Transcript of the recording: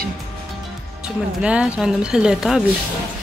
نتوما البنات عندهم مثل les tables.